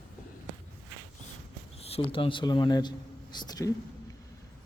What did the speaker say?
সুলতান সুলেমানের স্ত্রী।